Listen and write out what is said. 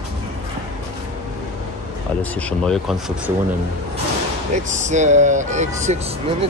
Alles hier schon neue Konstruktionen. X6 minutes.